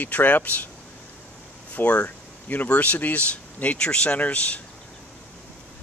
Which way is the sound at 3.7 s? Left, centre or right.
Centre.